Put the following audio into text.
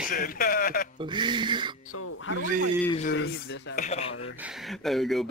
So how do I, like, save this avatar? There we go.